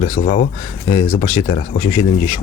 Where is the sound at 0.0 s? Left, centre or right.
Left.